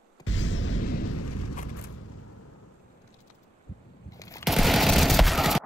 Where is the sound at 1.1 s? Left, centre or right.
Left.